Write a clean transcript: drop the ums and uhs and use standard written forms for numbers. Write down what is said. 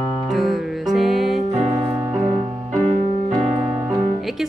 둘, 셋. 애기.